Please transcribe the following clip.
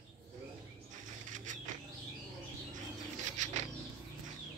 (no speech)